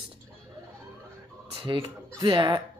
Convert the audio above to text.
Take that.